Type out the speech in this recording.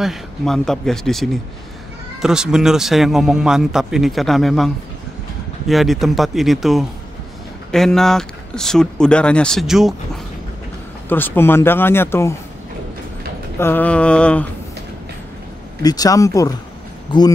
Mantap guys di sini. Terus menurut saya ngomong mantap ini karena memang ya di tempat ini tuh enak, udaranya sejuk, terus pemandangannya tuh dicampur gunung.